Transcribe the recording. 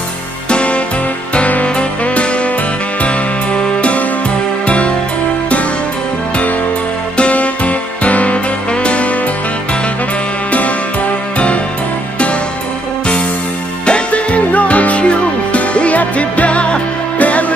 Этой ночью я тебя первый.